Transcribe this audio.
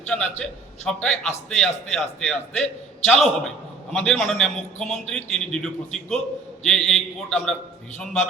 আছে, সবটাই আস্তে আস্তে আস্তে আস্তে চালু হবে। আমাদের মাননীয় মুখ্যমন্ত্রী তিনি দৃঢ় প্রতিজ্ঞ যে এই কোর্ট আমরা ভীষণভাবে।